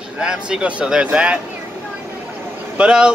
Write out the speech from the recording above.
Shazam sequel, so there's that. But